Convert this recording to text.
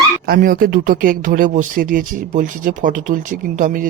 আমি ওকে দুটো কেক ধরে বসিয়ে দিয়েছি, বলছি যে ফটো তুলছি, কিন্তু আমি যে।